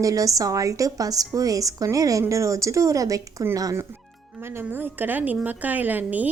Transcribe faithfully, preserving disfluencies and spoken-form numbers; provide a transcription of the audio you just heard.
అందులో సాల్ట్, పసుపు వేసుకొని రెండు రోజులు ఊరబెట్టుకున్నాను. మనము ఇక్కడ నిమ్మకాయలన్నీ.